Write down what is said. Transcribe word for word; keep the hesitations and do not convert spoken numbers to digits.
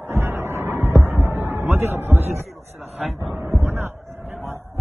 אמרתי לך, בחמש התחילו של החיים.